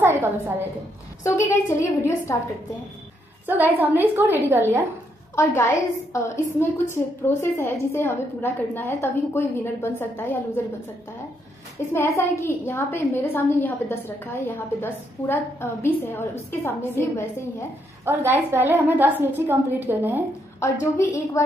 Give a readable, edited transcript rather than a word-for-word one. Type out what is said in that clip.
सारे कमेंट्स आ रहे थे। So okay guys, चलिए वीडियो स्टार्ट करते हैं। सो गाइस, हमने इसको रेडी कर लिया। और गाइस, इसमें कुछ प्रोसेस है जिसे हमें पूरा करना है, तभी कोई विनर बन सकता है या लूजर बन सकता है। इसमें ऐसा है कि यहाँ पे मेरे सामने यहाँ पे 10 रखा है, यहाँ पे 10 पूरा 20 है और उसके सामने भी वैसे ही है। और गाइस, पहले हमें 10 मिर्ची कंप्लीट करने हैं और जो भी एक बार।